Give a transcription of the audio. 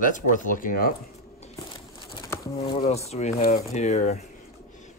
That's worth looking up. What else do we have here?